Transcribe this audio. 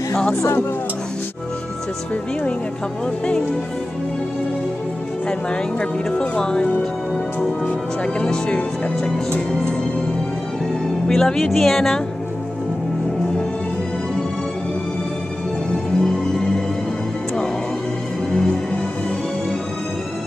Awesome. She's just reviewing a couple of things. Admiring her beautiful wand. Checking the shoes. Gotta check the shoes. We love you, Deanna. Aww.